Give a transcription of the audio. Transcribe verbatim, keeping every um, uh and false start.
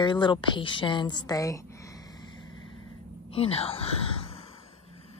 Very little patience. They, you know.